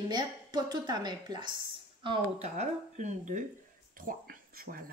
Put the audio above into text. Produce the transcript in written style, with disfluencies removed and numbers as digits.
Mettre pas toutes à la même place. En hauteur, 1, 2, 3. Voilà.